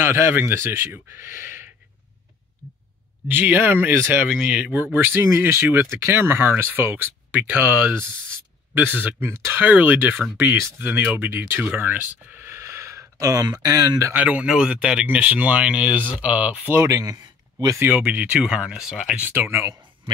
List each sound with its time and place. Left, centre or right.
0.0 s speech: right
3.3 s speech: right
4.2 s speech: centre
4.9 s speech: right
14.1 s speech: centre
16.7 s speech: right
17.0 s a sound: right
17.8 s speech: centre
19.1 s speech: right